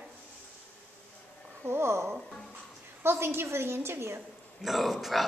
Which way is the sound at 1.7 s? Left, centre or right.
Right.